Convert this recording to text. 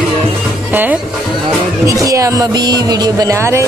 हैं। देखिए हम अभी वीडियो बना रहे।